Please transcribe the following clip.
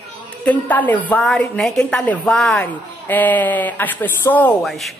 Quem está a levar, né? Quem está a levar as pessoas.